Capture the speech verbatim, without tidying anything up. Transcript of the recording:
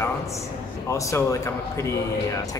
Balance. Also, like I'm a pretty uh,